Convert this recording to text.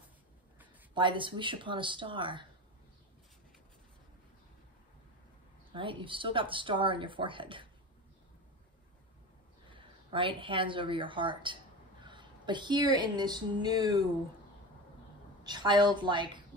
By this wish upon a star. Right? You've still got the star on your forehead. Right? Hands over your heart. But here in this new childlike